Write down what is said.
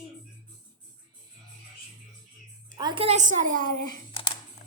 Arkadaşlar yani.